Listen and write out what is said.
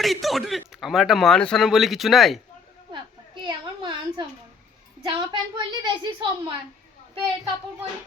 আমার একটা মান সম্মান বলে কিছু নাই। বাবা, কে আমার মান সম্মান? জামা প্যান্ট পরলে বেশি সম্মান, কাপড় পরলে।